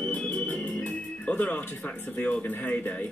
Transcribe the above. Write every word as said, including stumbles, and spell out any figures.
Other artefacts of the organ heyday.